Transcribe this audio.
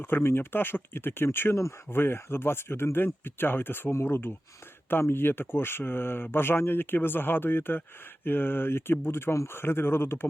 Корміння пташок, і таким чином ви за 21 день підтягуєте своєму роду. Там є також бажання, які ви загадуєте, які будуть вам хранитель роду допомагати.